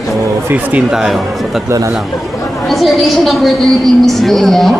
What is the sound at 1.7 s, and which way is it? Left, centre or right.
Speech, right.